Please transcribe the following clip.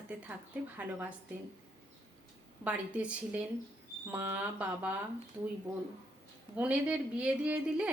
থাকতে ভালোবাসতেন। বাড়িতে ছিলেন মা, বাবা, দুই বোন। বোনেদের বিয়ে দিয়ে দিলে।